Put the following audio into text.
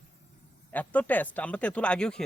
এত টেস্ট, আমরা তেঁতুল আগেও খেয়ে।